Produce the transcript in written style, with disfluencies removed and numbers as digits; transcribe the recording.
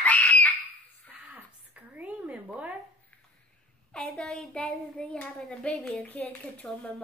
Stop screaming, boy. I know you that is you having a baby. You can't control my